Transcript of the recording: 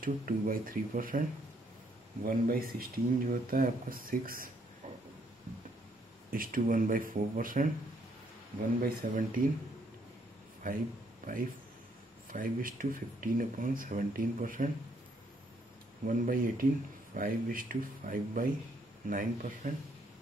To 2/3%, 1/16 जो होता है आपका 6 is to 1/4%, 1/17 5 by 5 is to 15 upon 17%, 1/18 5 is to 5/9%।